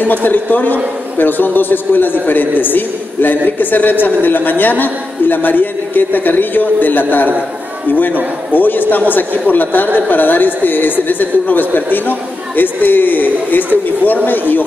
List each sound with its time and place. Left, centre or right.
0.0 s a man's voice: left